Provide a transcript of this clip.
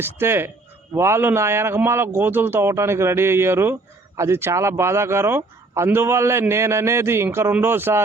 ఇస్తే వాళ్ళు నా వెనకమాల గోతులు తవ్వటానికి రెడీ అయ్యారు. అది చాలా బాధాకరం. అందువల్లే నేననేది ఇంకా రెండోసారి.